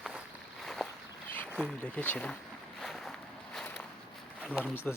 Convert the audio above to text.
Şöyle geçelim. Arılarımız da.